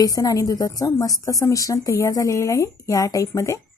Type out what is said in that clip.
बेसन आणि दुधाचं मस्त असं मिश्रण तयार झालेलं आहे या टाईपमध्ये.